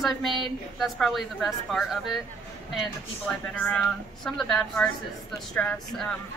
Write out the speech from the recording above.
I've made, that's probably the best part of it, and the people I've been around. Some of the bad parts is the stress.